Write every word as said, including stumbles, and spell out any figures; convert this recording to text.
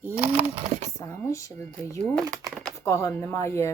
І так само ще додаю, в кого немає.